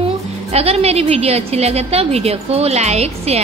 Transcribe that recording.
अगर मेरी वीडियो अच्छी लगे तो वीडियो को लाइक, शेयर।